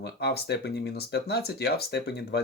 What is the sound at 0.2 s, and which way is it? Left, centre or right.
Speech, left.